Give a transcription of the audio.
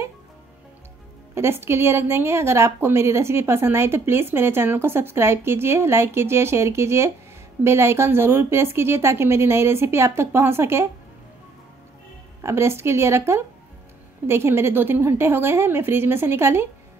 Rest के लिए रख देंगे। अगर आपको मेरी रेसिपी पसंद आई तो प्लीज़ मेरे चैनल को सब्सक्राइब कीजिए, लाइक कीजिए, शेयर कीजिए, बेल आइकन ज़रूर प्रेस कीजिए ताकि मेरी नई रेसिपी आप तक पहुंच सके। अब रेस्ट के लिए रखकर देखिए मेरे 2-3 घंटे हो गए हैं, मैं फ्रिज में से निकाली।